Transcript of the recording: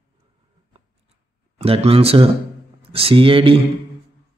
That means CAD.